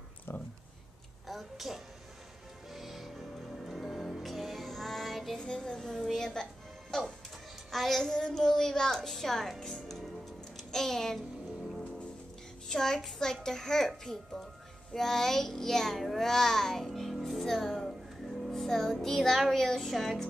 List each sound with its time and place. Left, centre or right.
0.3 s a sound: left
1.2 s a sound: centre
2.7 s music: centre
5.4 s a child's voice: centre
6.9 s music: centre
7.7 s a child's voice: centre
10.5 s music: centre
12.6 s a child's voice: centre